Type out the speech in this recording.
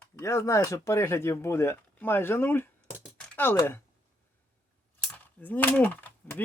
Я знаю, що переглядів буде майже нуль, але зніму.